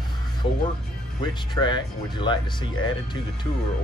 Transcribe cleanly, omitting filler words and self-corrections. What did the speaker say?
4. Which track would you like to see added to the tour